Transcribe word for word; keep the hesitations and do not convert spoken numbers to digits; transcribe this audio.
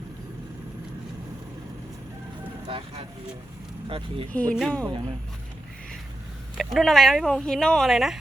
ตาคาที คาที ฮีโน่ รุ่นอะไรนะพี่พงษ์ฮีโน่อะไรนะ